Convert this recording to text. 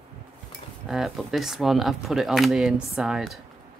But this one I've put it on the inside.